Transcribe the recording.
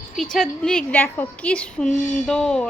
পিছন দিক দেখো কি সুন্দর।